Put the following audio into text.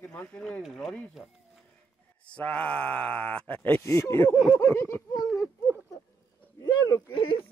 Que mantener en la orilla. Hijo de puta. Mirá lo que es.